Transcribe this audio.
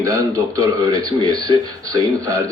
Doktor öğretim üyesi Sayın Ferdi.